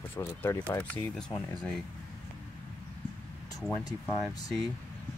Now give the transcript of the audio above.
Which was a 35C. This one is a 25C.